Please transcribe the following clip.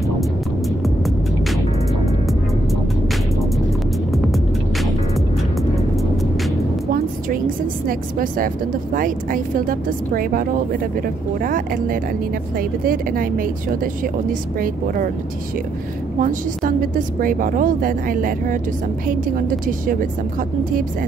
Once drinks and snacks were served on the flight, I filled up the spray bottle with a bit of water and let Alina play with it, and I made sure that she only sprayed water on the tissue. Once she's done with the spray bottle, then I let her do some painting on the tissue with some cotton tips and